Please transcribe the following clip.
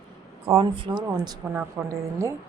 Cornflour 1 spoon ಹಾಕ್ಕೊಂಡಿದ್ದೀನಿ.